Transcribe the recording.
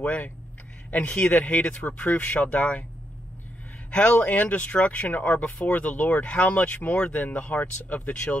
Way, and he that hateth reproof shall die. Hell and destruction are before the Lord, how much more than the hearts of the children.